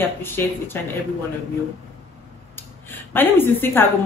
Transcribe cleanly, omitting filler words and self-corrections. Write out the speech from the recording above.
Appreciate each and every one of you. My name is Nsikak.